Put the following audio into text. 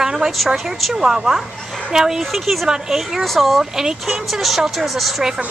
Brown and white short-haired Chihuahua. Now, we think he's about 8 years old, and he came to the shelter as a stray from